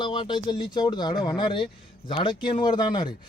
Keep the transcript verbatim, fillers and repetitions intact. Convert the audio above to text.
वाटायचं लिचआउट झाडं होणार आहे, झाडं केनवर जाणार आहे.